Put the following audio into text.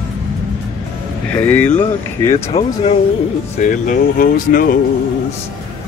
Hey, look, it's Hose Nose. Hello, Hose Nose.